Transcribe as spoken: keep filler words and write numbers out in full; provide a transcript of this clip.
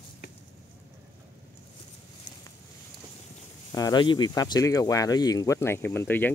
À, đối với biện pháp xử lý ra hoa đối với vườn quýt này thì mình tư vấn.